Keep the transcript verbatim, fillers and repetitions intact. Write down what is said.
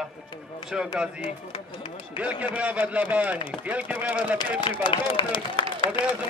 Przy okazji wielkie brawa dla pań, wielkie brawa dla pierwszych walczących. Od razu.